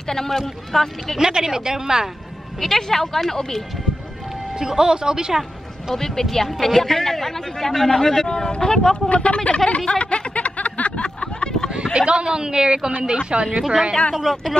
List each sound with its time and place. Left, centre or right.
0.1 s a man's voice: centre
1.2 s speech: right
2.6 s a man's voice: centre
4.6 s speech: right
5.9 s a man's voice: centre
9.1 s speech: left
10.3 s a sound: left
11.7 s speech: right
14.3 s speech: centre